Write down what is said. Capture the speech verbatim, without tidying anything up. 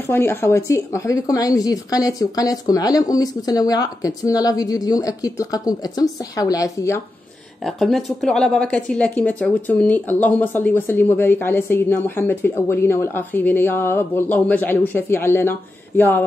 اخواني اخواتي، مرحبا بكم معايا من جديد في قناتي وقناتكم عالم ام متنوعة. كنتمنى la vidéo اليوم أكيد تلقاكم باتم الصحة والعافية. قبل ما توكلوا على بركة الله كما تعودتوا مني، اللهم صل وسلم وبارك على سيدنا محمد في الأولين والاخرين يا رب، واللهم اجعله شفيعا لنا يا رب.